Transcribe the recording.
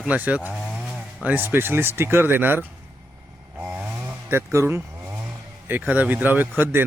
नाशक आणि specially sticker देणार, त्यात करून एखादा विद्राव्य खत देणार.